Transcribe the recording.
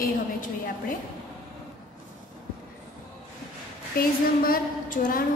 એ હવે જોઈએ આપણે. Page number 94.